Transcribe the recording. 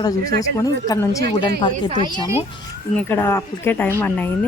చూసేసుకొని ఇక్కడ నుంచి wooden park అయితే వచ్చాము. ఇంక ఇక్కడ అప్పటికే టైం 1 అయింది.